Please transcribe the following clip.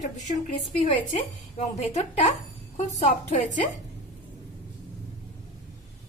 ভীষণ ক্রিস্পি হয়েছে এবং ভেতরটা খুব সফট হয়েছে।